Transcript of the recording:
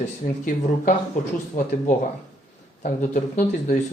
Він хотів в руках почувствувати Бога, так доторкнутися до Ісуса.